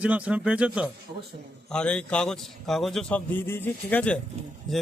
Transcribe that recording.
ছিলাম সেরকম পেয়েছো তো? অবশ্যই। আর এই কাগজও সব দিয়ে দিয়েছি, ঠিক আছে? যে।